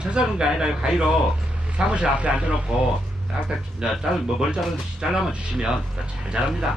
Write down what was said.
철사는 게 아니라 가위로 사무실 앞에 앉아놓고 딱딱 머리 자르듯이 잘라만 주시면 잘 자랍니다.